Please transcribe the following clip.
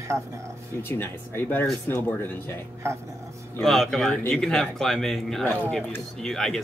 Half and half. You're too nice. Are you better snowboarder than Jay? Half and half. Well, come on. You can have climbing. Right. I will give you. I get.